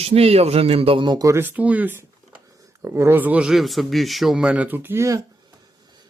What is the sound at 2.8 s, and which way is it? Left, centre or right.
Speech, right.